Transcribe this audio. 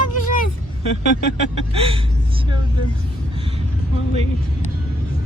Біжить. Ще один малий.